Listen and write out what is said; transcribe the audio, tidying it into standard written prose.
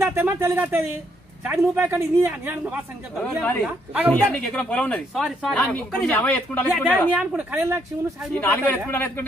తెలుగు వస్తుంది. షాది ముబారక్ అంటే నీ అనుకున్నా వాస్తవం చెప్తాను. నీకు ఎకరం పొలం ఉన్నది. సారీ సారీ, నీ అనుకున్నా కళ్యాణ లక్ష్మి. 4000 ఎత్తుకుంటా.